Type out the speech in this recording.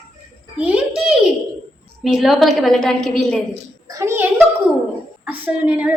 ఏంటి? మీరు లోపలికి వెళ్ళటానికి వీల్లేదు. కానీ ఎందుకు? అసలు నేను.